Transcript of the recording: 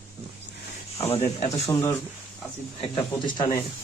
আমাদের এত সুন্দর একটা প্রতিষ্ঠানে।